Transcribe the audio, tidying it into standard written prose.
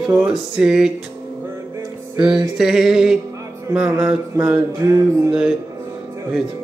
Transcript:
For sick, stay, my.